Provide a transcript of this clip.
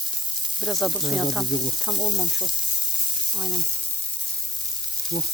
Biraz daha dursun ya, tam olmamış o. Aynen. Bu.